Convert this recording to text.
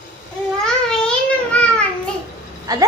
வேணுமா வந்து. அதான்.